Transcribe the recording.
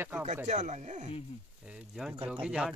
काम कच्चा अलग है। जौन जोगी झाड़।